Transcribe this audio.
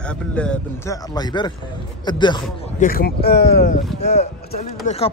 بالنتاع الله يبارك. الداخل قال لكم تاع.